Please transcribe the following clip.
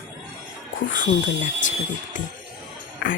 খুব সুন্দর লাগছিল দেখতে। আর।